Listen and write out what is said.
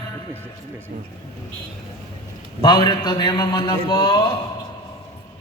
പൗരത്വ നിയമം വന്നപ്പോ.